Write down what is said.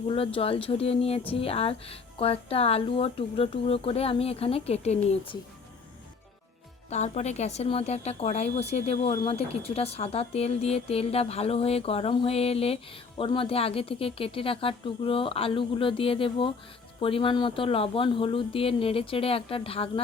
গুলো জল ঝরিয়ে নিয়েছি আর কয়েকটা আলুও টুকরো টুকরো করে আমি এখানে কেটে নিয়েছি। তারপরে গ্যাসের মধ্যে একটা কড়াই বসিয়ে দেবো। ওর মধ্যে কিছুটা সাদা তেল দিয়ে তেলটা ভালো হয়ে গরম হয়ে এলে ওর মধ্যে আগে থেকে কেটে রাখা টুকরো আলুগুলো দিয়ে দেব। পরিমাণ মতো লবণ হলুদ দিয়ে নেড়ে চেড়ে একটা ঢাকনা।